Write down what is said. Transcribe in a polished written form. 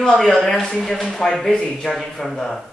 You, on the other hand, seem to have been quite busy, judging from the